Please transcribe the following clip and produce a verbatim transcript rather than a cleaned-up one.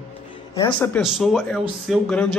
Essa pessoa é o seu grande